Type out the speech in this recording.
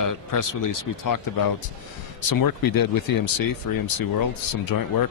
Press release, we talked about some work we did with EMC for EMC World, some joint work.